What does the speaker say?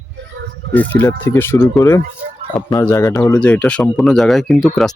এই পিলার থেকে শুরু করে আপনার জায়গাটা হলো যে এটা সম্পূর্ণ জায়গায় কিন্তু রাস্তা।